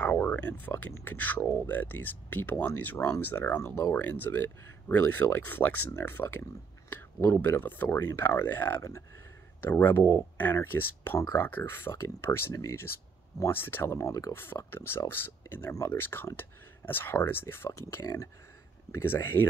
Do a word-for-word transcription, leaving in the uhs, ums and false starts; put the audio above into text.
Power and fucking control that these people on these rungs that are on the lower ends of it really feel like flexing their fucking little bit of authority and power they have. And the rebel anarchist punk rocker fucking person in me just wants to tell them all to go fuck themselves in their mother's cunt as hard as they fucking can, because I hate